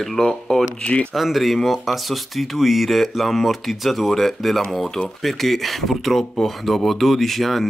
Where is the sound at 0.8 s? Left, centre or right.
Left.